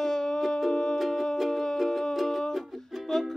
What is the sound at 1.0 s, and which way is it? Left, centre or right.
Music, centre.